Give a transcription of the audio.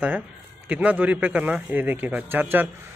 है। कितना दूरी पे करना ये देखिएगा, 4-4।